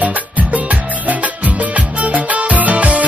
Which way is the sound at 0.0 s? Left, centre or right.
Right.